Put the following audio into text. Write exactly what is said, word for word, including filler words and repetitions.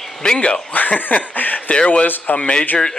Bingo! There was a major